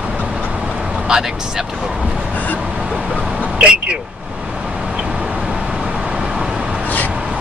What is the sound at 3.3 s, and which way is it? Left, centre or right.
Vehicle, right.